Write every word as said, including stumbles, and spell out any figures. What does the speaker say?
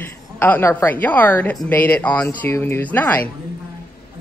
Out in our front yard made it onto News nine.